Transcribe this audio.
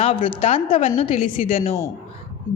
ವೃತ್ತಾಂತವನ್ನು ತಿಳಿಸಿದನು.